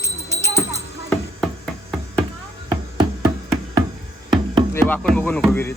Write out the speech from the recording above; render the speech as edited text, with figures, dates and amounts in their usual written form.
नाही, वाकून बघू नको विहिरीत.